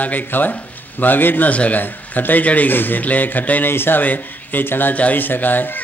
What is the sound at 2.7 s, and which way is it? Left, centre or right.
Speech, left.